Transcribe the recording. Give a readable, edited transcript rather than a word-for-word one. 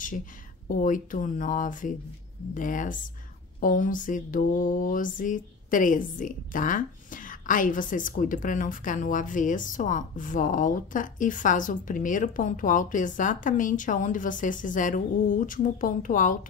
8, 9, 10, 11, 12, 13, tá? Aí, vocês cuidam pra não ficar no avesso, ó, volta e faz o primeiro ponto alto exatamente aonde vocês fizeram o último ponto alto.